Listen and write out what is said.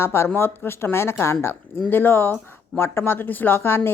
పరమోత్కృష్టమైన కాండం. ఇందులో మొట్టమొదటి శ్లోకాన్ని.